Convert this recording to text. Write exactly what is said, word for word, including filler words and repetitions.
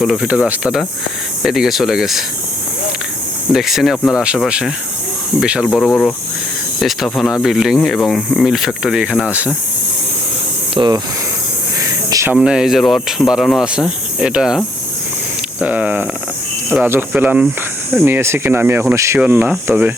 ষোলো ফিটের রাস্তাটা এদিকে চলে গেছে। দেখছেনই আপনার আশেপাশে বিশাল বড় বড় স্থাপনা, বিল্ডিং এবং মিল ফ্যাক্টরি এখানে আছে। তো সামনে এই যে রড বাড়ানো আছে, এটা রাজউক প্ল্যান নিয়েছে কিনা আমি এখনো শিওর না, তবে।